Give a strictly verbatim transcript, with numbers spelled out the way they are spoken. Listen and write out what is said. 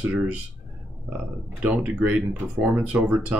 Uh, don't degrade in performance over time.